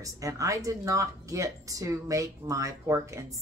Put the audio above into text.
And I did not get to make my pork and